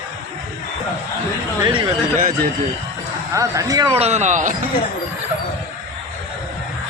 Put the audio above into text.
வேடிக்கை பார்த்தீங்களா? சரி சரி. தண்ணி கடை போடாதாண்ணா.